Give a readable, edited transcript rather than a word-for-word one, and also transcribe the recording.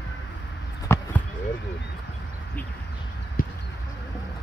Sehr gut.